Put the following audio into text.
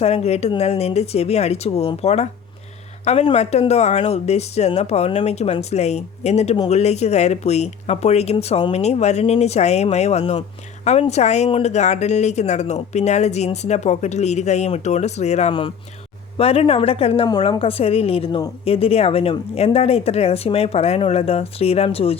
കേട്ടു നിന്നാൽ നിന്റെ ചെവി അടിച്ചു പോകും. പോടാ. അവൻ മറ്റെന്തോ ആണ് ഉദ്ദേശിച്ചതെന്ന് പൗർണമിക്ക് മനസ്സിലായി. എന്നിട്ട് മുകളിലേക്ക് കയറിപ്പോയി. അപ്പോഴേക്കും സൗമിനി വരുണിന് ചായയുമായി വന്നു. അവൻ ചായയും കൊണ്ട് ഗാർഡനിലേക്ക് നടന്നു. പിന്നാലെ ജീൻസിന്റെ പോക്കറ്റിൽ ഇരു കൈയും ഇട്ടുകൊണ്ട് ശ്രീറാമും. വരുൺ അവിടെ കിടന്ന മുളം കസേരയിലിരുന്നു. എതിരെ അവനും. എന്താണ് ഇത്ര രഹസ്യമായി പറയാനുള്ളത്? ശ്രീറാം ചോദിച്ചു.